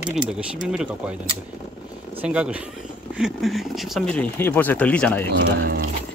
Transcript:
11인데 그 11mm 갖고 와야 되는데 생각을 13mm 벌써 들리잖아요, 여기가.